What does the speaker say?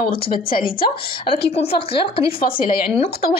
والرتبه الثالثة راه كيكون فرق غير قليل فاصلة، يعني نقطة.